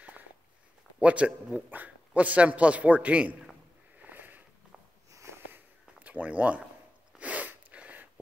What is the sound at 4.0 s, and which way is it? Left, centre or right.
Sniff, right.